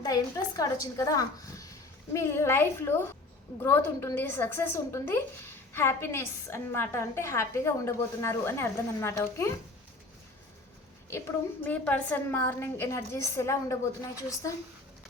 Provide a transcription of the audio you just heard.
The empress card వచ్చింది కదా, మీ లైఫ్లో గ్రోత్ ఉంటుంది, సక్సెస్ ఉంటుంది, హ్యాపీనెస్ అన్నమాట. అంటే హ్యాపీగా ఉండబోతున్నారు అని అర్థం అనమాట. ఓకే, ఇప్పుడు మీ person morning energies ఎలా ఉండబోతున్నాయి చూస్తాం.